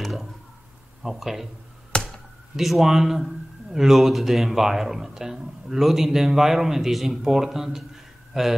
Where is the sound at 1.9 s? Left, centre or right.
Centre.